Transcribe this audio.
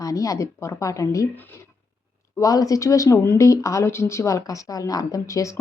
కానీ అది పొరపాటండి. వాళ్ళ సిచ్యువేషన్లో ఉండి ఆలోచించి వాళ్ళ కష్టాలను అర్థం చేసుకుంటే.